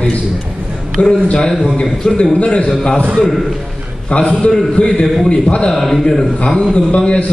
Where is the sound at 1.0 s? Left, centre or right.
Left.